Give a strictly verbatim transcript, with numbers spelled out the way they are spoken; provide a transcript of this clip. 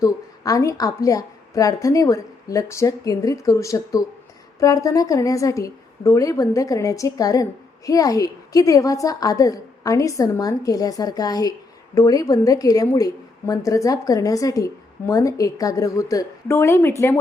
आणि आपल्या प्रार्थनेवर लक्ष केंद्रित करू शकतो. प्रार्थना करण्यासाठी डोळे बंद करण्याचे कारण हे आहे की देवाचा आदर आणि सन्मान केल्यासारखा आहे. डोळे बंद केल्यामुळे मंत्रजाप करण्यासाठी मन एकाग्र होतं. डोळे मिटल्यामुळे.